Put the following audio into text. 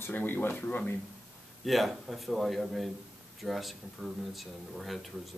Considering what you went through, I mean. Yeah, I feel like I've made drastic improvements, and we're headed towards the